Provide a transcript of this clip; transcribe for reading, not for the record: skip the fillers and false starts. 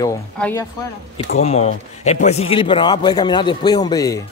Ahí afuera. ¿Y cómo? Pues sí, Kili, pero no va a poder caminar después, hombre.